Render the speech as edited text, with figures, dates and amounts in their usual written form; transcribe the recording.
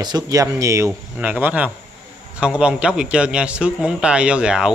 Xước dăm nhiều này các bác thấy không? Không có bong chóc gì trơn nha, xước móng tay do gạo.